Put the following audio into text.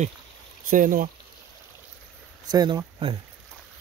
せーのは。せーのは。はい。